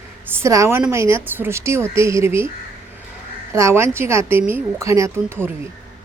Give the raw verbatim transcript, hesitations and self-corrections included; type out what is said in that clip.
श्रावण महिन्यात सृष्टी होते हिरवी, रावांची गाते मी उखाण्यातून थोरवी.